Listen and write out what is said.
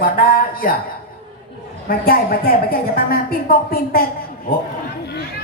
วดาเอี้ย บ่ใจ้ บ่ใจ้ บ่ใจ้ จะมาปิ้นปอกปิ้นแป๊ก โอ้